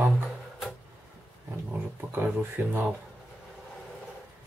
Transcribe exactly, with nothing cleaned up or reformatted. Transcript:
Я уже покажу финал.